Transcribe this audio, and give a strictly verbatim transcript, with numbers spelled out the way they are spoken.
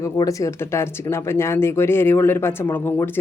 കൂടെ ചേർത്തിട്ട് അരച്ചിക്കണം. അപ്പോൾ ഞാൻ എന്തെങ്കിലും ഒരു എരിവുള്ളൊരു പച്ചമുളകും കൂടി.